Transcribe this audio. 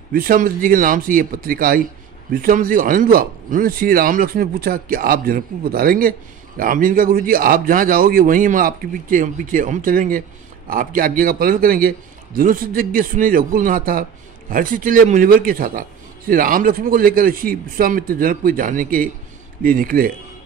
विश्वामित्र जी के नाम से ये पत्रिका आई। विश्वामित्र जी को आनंद हुआ। उन्होंने श्री राम लक्ष्मण से पूछा कि आप जनकपुर पधारेंगे? राम जी का गुरु जी, आप जहाँ जाओगे वहीं हम आपके पीछे हम चलेंगे, आपकी आज्ञा का पालन करेंगे। धनुष यज्ञ सुनी रघुकुल नाथा, हर्ष चले मुनिवर के साथ। श्री राम लक्ष्मण को लेकर ऋषि विश्वामित्र जनकपुर जाने के लिए निकले।